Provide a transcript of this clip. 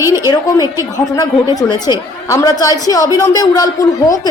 দিন এরকম একটি ঘটনা ঘটে চলেছে। আমরা চাইছি অবিলম্বে উড়ালপুল হোক।